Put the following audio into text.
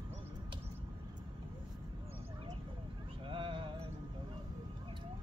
Schön.